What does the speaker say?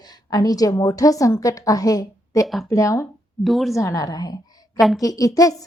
आणि जे मोठं संकट आहे ते आपल्याहून दूर जाणार आहे, कारण की इथेच.